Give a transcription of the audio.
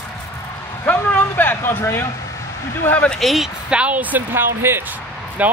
Coming around the back, Andrea, we do have an 8,000 pound hitch. Now,